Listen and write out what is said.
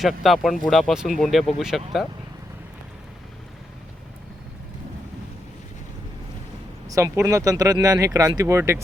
शकता आपण बुडापासून बोंडे बघू शकता. संपूर्ण तंत्रज्ञान हे क्रांती बायोटेक.